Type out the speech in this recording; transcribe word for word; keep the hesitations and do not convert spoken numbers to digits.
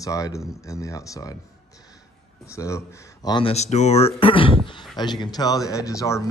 Inside and, and the outside. So on this door, as you can tell, the edges are